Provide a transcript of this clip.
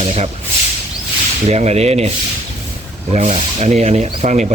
นะครับ เหลืองอะไรเด้นี่ เหลืองอะไรอันนี้ฟังนี่